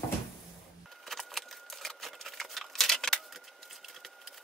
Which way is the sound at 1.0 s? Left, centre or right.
Centre.